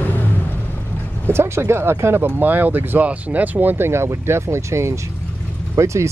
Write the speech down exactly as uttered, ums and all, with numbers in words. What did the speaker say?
It's actually got a kind of a mild exhaust, and that's one thing I would definitely change. Wait till you